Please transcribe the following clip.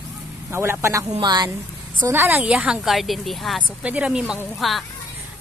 Nga wala pa nahuman. So naa lang iyahang garden diha. So pwede ra mi manguha.